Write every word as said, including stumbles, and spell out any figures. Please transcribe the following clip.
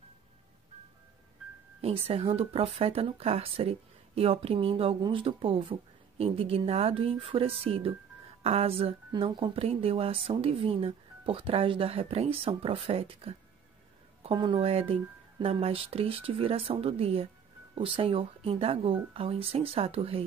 Encerrando o profeta no cárcere e oprimindo alguns do povo, indignado e enfurecido, Asa não compreendeu a ação divina por trás da repreensão profética. Como no Éden, na mais triste viração do dia, o Senhor indagou ao insensato rei.